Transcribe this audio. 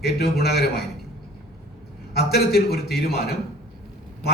ഏറ്റവും ഗുണകരമായിരിക്കും. അത്തരത്തിൽ ഒരു തീരുമാനം.